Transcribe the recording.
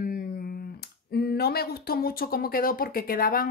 No me gustó mucho cómo quedó porque quedaban